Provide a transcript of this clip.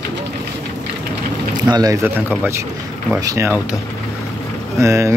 Ale i zatankować właśnie auto.